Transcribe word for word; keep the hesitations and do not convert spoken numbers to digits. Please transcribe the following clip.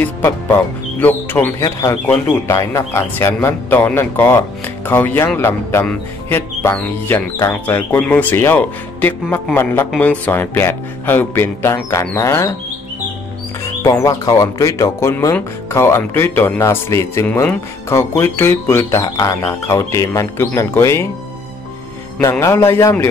ปัดเป่าลกทมเฮ็ดหากวนลู่ตายนับอ่านแสนมันตอนนั่นก็เขายังลำดำเฮ็ดปังยันกลางใจก้นเมืองเสียวเต็กมักมันลักเมืองสอยแปดเฮาเป็นตั้งการมา ปองว่าเขาอำด้วยต่อก้นเมืองเขาอำด้วยต่อนาสลีจึงเมืองเขาก้อยด้วยปือตาอาณาเขาเตมันกึบนั่นก้อย หนังเงาลายย่ำเหลียว